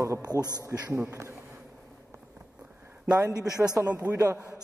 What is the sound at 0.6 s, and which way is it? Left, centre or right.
Speech, right.